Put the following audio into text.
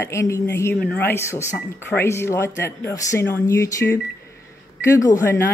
Ending the human race or something crazy like that I've seen on YouTube. Google her name.